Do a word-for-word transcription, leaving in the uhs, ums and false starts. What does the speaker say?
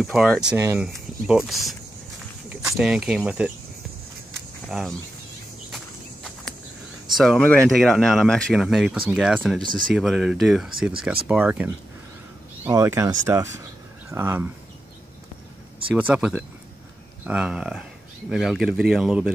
Parts and books. Stand came with it. Um, so I'm gonna go ahead and take it out now, and I'm actually gonna maybe put some gas in it just to see what it'll do, see if it's got spark and all that kind of stuff. Um, see what's up with it. Uh, maybe I'll get a video in a little bit.